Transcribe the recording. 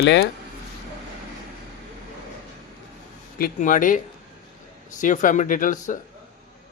ಮೇಲೆ ಕ್ಲಿಕ್ ಮಾಡಿ, save family details.